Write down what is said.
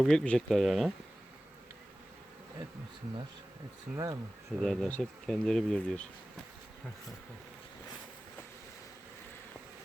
Etmeyecekler yani. Ha? Etmesinler. Etsinler mi? Ederlerse kendileri bilir diyorsun.